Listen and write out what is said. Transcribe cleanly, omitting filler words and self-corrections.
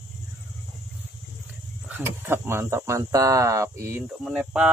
Mantap, mantap, mantap. Untuk menepa.